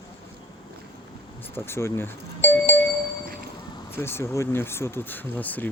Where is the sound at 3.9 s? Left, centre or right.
Left.